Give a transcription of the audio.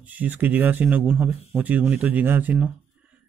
25কে জিজ্ঞাসা চিহ্ন গুণ হবে, 25 গুণিত জিজ্ঞাসা চিহ্ন।